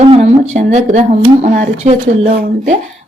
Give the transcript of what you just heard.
మనము చంద్రగ్రహము మన అరిచేతుల్లో ఉంటే.